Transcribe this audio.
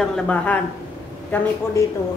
Labahan. Kami po dito,